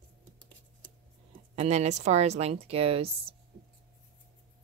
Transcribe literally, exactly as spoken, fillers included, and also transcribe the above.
And then as far as length goes,